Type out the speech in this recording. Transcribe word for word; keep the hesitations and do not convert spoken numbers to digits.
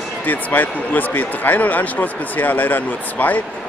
Den zweiten U S B drei null Anschluss, bisher leider nur zwei.